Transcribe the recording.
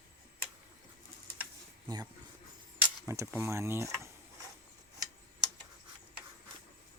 นี่ครับ มันจะประมาณนี้